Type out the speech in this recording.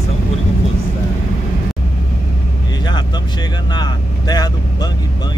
São Curicucuzé. E já estamos chegando na terra do Bang Bang.